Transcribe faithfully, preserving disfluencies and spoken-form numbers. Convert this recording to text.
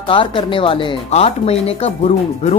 करने वाले हैं। आठ महीने का भ्रूण भ्रूण।